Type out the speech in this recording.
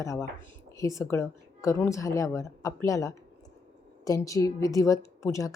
करावा. हे सगळं करून झाल्यावर आपल्याला त्यांची विधिवत पूजा.